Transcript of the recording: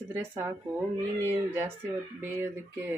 ಇದ್ರೆ ಸಾಕು, ಮೀನೇನು ಜಾಸ್ತಿ ಹೊತ್ತು ಬೇಯೋದಕ್ಕೆ.